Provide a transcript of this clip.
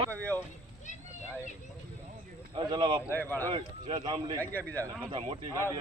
હા, ચલા બાપુ. છે જામલી બધા મોટી ગાડી.